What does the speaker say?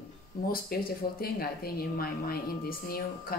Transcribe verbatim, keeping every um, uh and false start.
Most beautiful thing, I think, in my mind in this new country.